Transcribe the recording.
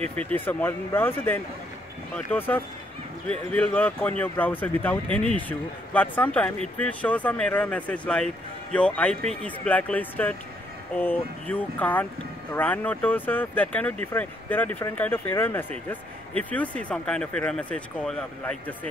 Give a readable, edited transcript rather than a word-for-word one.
If it is a modern browser, then Autosurf will work on your browser without any issue, but sometimes it will show some error message like your IP is blacklisted or you can't run Autosurf. That kind of different, there are different kind of error messages. If you see some kind of error message called like the